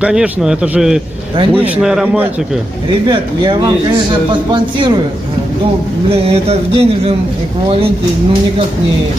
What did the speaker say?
Конечно, это же уличная романтика. Ребят, я вам, конечно, поспонсирую, но, блин, это в денежном эквиваленте, ну, никак не.